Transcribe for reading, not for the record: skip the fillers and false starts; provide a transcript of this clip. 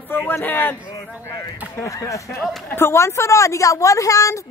For one hand. Put one foot on. You got one hand.